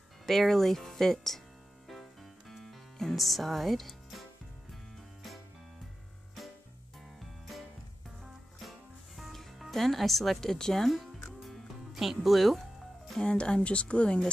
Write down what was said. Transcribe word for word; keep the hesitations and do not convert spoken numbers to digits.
barely fit inside. Then I select a gem, paint blue, and I'm just gluing this.